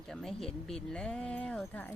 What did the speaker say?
จะไม่เห็นบินแล้วถ้า